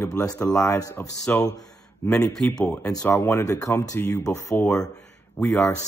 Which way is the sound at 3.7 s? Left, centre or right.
Left.